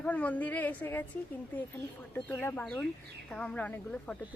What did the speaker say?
এখন মন্দিরে এসে গেছি, কিন্তু এখানে ফটো তোলা বারণ, তাও আমরা অনেকগুলো ফটো।